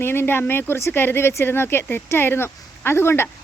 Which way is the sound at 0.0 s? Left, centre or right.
Left.